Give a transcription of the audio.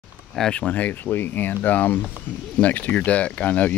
Ashlyn Haessly, and next to your deck, I know